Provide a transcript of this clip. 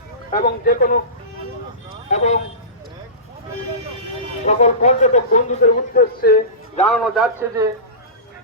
এবং যে কোনো এবং সকল পর্যটক বন্ধুদের উদ্দেশ্যে জানানো যাচ্ছে যে।